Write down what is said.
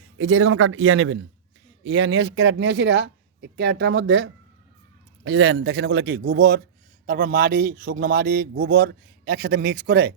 এই যে এরকম একটা ইয়া নেবেন, ইয়া নিয়ে ক্যারেট নিয়ে এসে এই ক্যারেটটার মধ্যে এই যে দেখেন, দেখছেন এগুলো কি গোবর, তারপর মাটি, শুকনো মাটি, গোবর একসাথে মিক্স করে।